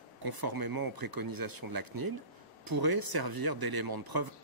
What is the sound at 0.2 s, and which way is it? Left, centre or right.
Speech, right.